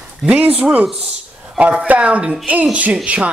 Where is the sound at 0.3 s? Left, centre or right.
Right.